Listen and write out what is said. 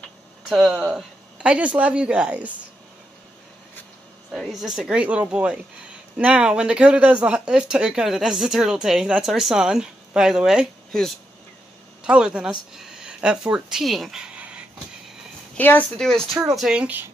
to, I just love you guys. So he's just a great little boy. Now, when Dakota does the, if Dakota does the turtle tank, that's our son, by the way, who's taller than us, at 14. He has to do his turtle tank.